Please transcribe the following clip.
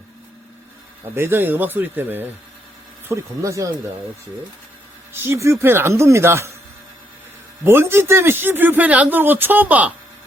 아, 매장의 음악 소리 때문에 소리 겁나 심합니다. 역시 CPU 팬 안 돕니다. 먼지 때문에 CPU 팬이 안 도는 거 처음 봐.